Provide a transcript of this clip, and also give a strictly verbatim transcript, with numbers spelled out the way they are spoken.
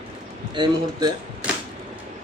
এই মুহূর্তে।